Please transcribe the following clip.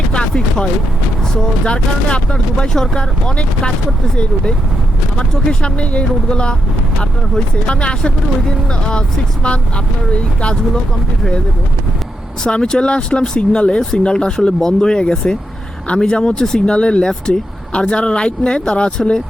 Traffic হয়। So যার কারণে আপনার দুবাই সরকার অনেক কাজ করতেছে এই রোডে। আমার চোখের সামনেই এই রোডগুলো আপনার হয়েছে। আমি আশা করি উইদিন 6 মান্থ আপনার এই কাজগুলো কমপ্লিট হয়ে যাবে। সো আমি চলে আসলাম সিগনালে। সিগন্যালটা আসলে বন্ধ হয়ে গেছে। আমি যেমন হচ্ছে সিগন্যালের লেফটে, আর যারা রাইট নেয় তারা আসলে।